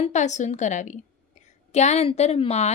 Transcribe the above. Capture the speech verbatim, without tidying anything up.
पासून करावी. त्यानंतर मान.